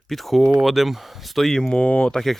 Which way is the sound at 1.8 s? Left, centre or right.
Left.